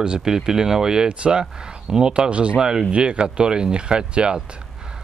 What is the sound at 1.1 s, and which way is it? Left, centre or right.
Speech, right.